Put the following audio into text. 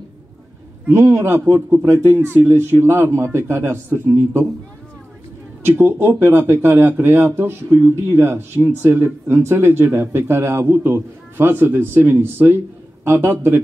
Nu în raport cu pretențiile și larma pe care a stârnit-o, ci cu opera pe care a creat-o și cu iubirea și înțelegerea pe care a avut-o față de semenii săi, a dat drept.